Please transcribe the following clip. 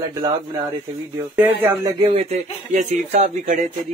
Dialogue बना रहे थे, वीडियो देर से हम लगे हुए थे। ये सीप साहब भी खड़े थे जी।